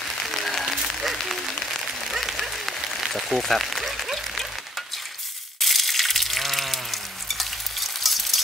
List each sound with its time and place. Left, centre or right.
0.3 s applause: centre
1.7 s a sound: centre
5.6 s frying: centre